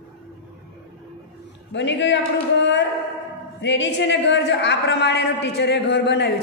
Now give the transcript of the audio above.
બની ગયું આપણું ઘર. રેડી છે ને ઘર? જો આ પ્રમાણેનું ટીચરે ઘર બનાવ્યું.